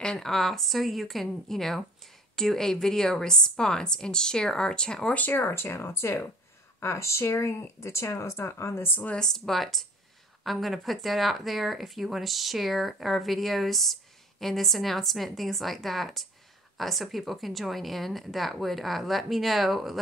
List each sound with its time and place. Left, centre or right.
0.2 s a woman's voice: centre
5.3 s speech: left
6.8 s speech: left
8.5 s speech: left
9.1 s speech: centre